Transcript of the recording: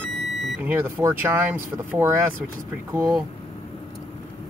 You can hear the 4 chimes for the 4S, which is pretty cool.